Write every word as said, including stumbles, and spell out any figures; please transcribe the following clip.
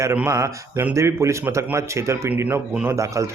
માં ગણદેવી પોલીસ મથકમાં છેતરપિંડીનો ગુનો દાખલ.